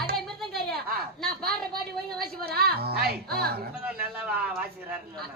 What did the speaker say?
அதே மிருதங்காரியா, நான் பாடுற பாட்டு ஒழுங்கா வாசி போறா. ஏய், இப்பதான் நல்லா வாசிக்கிறாருன்னு.